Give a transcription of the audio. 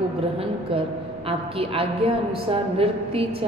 को ग्रहण कर आपकी आज्ञा अनुसार नृत्य।